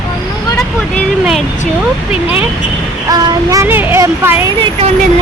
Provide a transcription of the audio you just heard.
ഒന്നും കൂടെ പുതിയത് മേടിച്ചു. പിന്നെ ഞാൻ പഴയത് ഇട്ടുകൊണ്ടിരുന്ന.